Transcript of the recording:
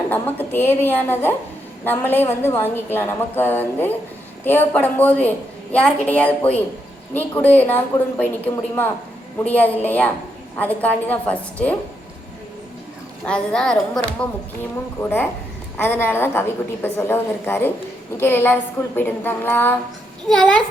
நமக்கு தேவையானதை நம்மளே வந்து வாங்கிக்கலாம். நமக்கு வந்து தேவைப்படும் போது யார்கிட்டையாவது போய் நீ கொடு நான் கொடுன்னு போய் நிற்க முடியுமா? முடியாது இல்லையா? அதுக்காண்டி தான் ஃபஸ்ட்டு. அதுதான் ரொம்ப ரொம்ப முக்கியமும் கூட. அதனால தான் கவிக்குட்டி இப்போ சொல்ல வந்திருக்காரு. நிக்கேல், எல்லாரும் ஸ்கூல் போயிட்டு வந்துட்டாங்களா? எல்லாரும்.